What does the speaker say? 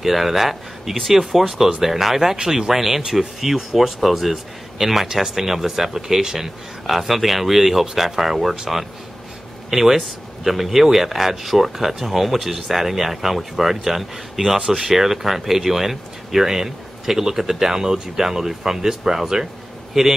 Get out of that. You can see a force close there. Now, I've actually ran into a few force closes in my testing of this application, something I really hope Skyfire works on. Anyways, jumping here, we have add shortcut to home, which is just adding the icon, which you've already done. You can also share the current page you're in. Take a look at the downloads you've downloaded from this browser. Hitting